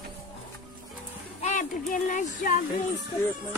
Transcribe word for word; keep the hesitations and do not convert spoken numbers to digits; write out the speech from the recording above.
É, porque nós jogamos isso.